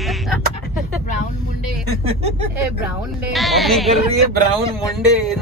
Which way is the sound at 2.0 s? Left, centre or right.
Centre.